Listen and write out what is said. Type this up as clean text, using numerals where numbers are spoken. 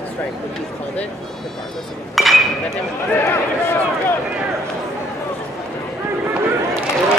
Strike, would he called it regardless of if at him?